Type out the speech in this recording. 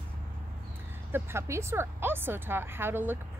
The puppies were also taught how to lick